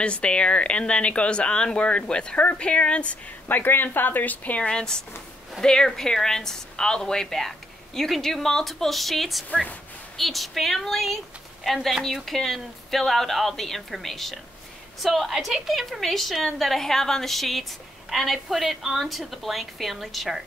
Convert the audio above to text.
Is there, and then it goes onward with her parents, my grandfather's parents, their parents, all the way back. You can do multiple sheets for each family, and then you can fill out all the information. So I take the information that I have on the sheets and I put it onto the blank family chart.